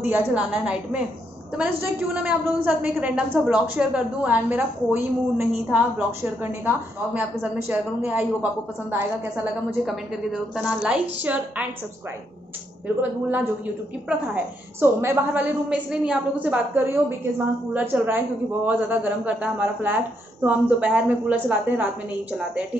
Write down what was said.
दिया जलाना है नाइट में। तो मैंने सोचा क्यों ना मैं आप लोगों के साथ में एक रैंडम सा व्लॉग शेयर कर दूं। एंड मेरा कोई मूड नहीं था व्लॉग शेयर करने का। व्लॉग मैं आपके साथ में शेयर करूंगी। I hope आपको पसंद आएगा। कैसा लगा मुझे कमेंट करके जरूर बताना। Like, share and subscribe बिल्कुल मत भूलना, जो कि यूट्यूब की प्रथा है। सो मैं बाहर वाले रूम में इसलिए नहीं आप लोगों से बात कर रही हूँ because वहाँ कूलर चल रहा है, क्योंकि बहुत ज़्यादा गर्म करता है हमारा फ्लैट। तो हम दोपहर में कूलर चलाते हैं, रात में नहीं चलाते हैं, ठीक।